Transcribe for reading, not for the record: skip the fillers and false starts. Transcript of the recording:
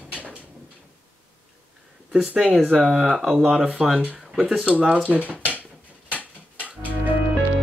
This thing is a lot of fun. What this allows me.